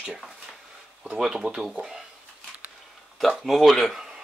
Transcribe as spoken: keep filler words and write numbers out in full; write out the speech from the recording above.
Вот в эту бутылку. Так, ну воли.